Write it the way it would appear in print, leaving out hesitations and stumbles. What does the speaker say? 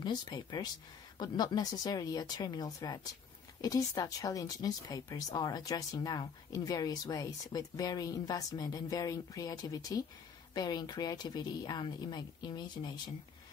Newspapers, but not necessarily a terminal threat. It is that challenge newspapers are addressing now in various ways, with varying investment and varying creativity and imagination.